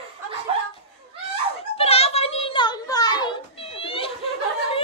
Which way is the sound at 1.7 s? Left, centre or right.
Centre.